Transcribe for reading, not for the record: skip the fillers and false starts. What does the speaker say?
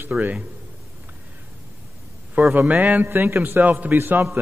3. For if a man think himself to be something,